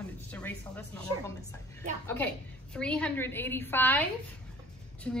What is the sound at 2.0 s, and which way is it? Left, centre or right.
A woman's voice, centre.